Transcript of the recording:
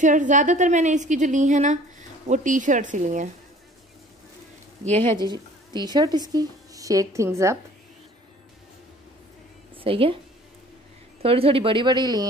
Shirt ज़्यादातर मैंने इसकी जो ली है ना वो टी शर्ट ही ली हैं। ये है जी टी shirt इसकी, shake things up, सही है। थोड़ी थोड़ी बड़ी बड़ी ली।